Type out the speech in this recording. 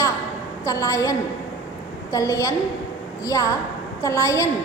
कलायन, कलयन या कलायन।